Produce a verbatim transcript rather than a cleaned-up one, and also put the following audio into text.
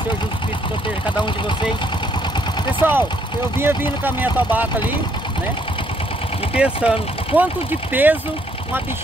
Senhor Jesus Cristo proteja cada um de vocês. Pessoal, eu vinha vindo com a minha tabata ali, né? E pensando quanto de peso uma bichinha.